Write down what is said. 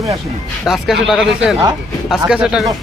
আজকে এসে টাকা দিয়েছেন? আজকে এসে টাকা।